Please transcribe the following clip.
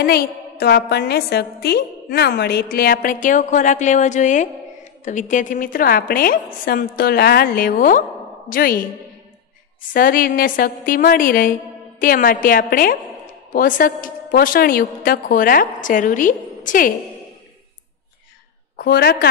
નહીં તો આપણને શક્તિ ન મળે. એટલે આપણે કેવો ખોરાક લેવો જોઈએ? તો વિદ્યાર્થી મિત્રો, આપણે સમતોલ આહાર લેવો જોઈએ. શરીરને શક્તિ મળી રહે તે માટે આપણે પોષણયુક્ત ખોરાક જરૂરી છે. ખોરાક.